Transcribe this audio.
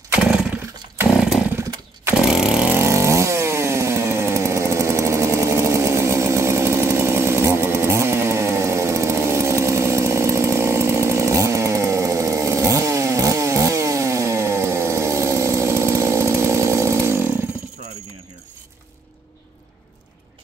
Let's try it again here.